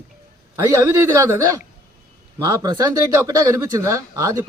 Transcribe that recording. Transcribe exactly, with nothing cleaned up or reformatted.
అయ్యి అవినీతి కాదు అదే. మా ప్రశాంత్ రెడ్డి ఒక్కటే కనిపించిందా? ఆది.